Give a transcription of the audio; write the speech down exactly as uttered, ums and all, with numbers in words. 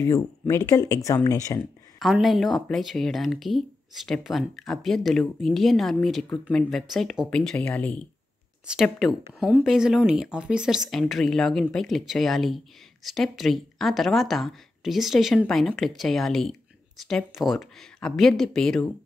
Medical examination ఆన్లైన్లో apply చేయడానికి step one, అభ్యర్థులు Indian Army recruitment website open చేయాలి. Step two, home పేజ్లోని officers entry లాగిన్పై click చేయాలి. Step three, ఆ తర్వాత రిజిస్ట్రేషన్ పైన క్లిక్ చేయాలి. స్టెప్ ఫోర్, అభ్యర్థి పేరు.